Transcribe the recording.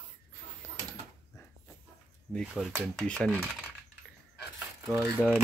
Ini golden pigeon. Golden.